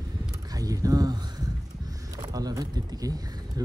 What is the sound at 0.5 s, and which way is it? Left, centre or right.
Boat, centre.